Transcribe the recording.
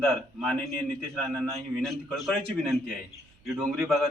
माननीय नितेश राणेंना ही विनंती, कळकळीची विनंती आहे. ही डोंगरी भागात.